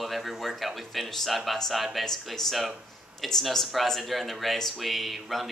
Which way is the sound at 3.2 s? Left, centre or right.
Centre.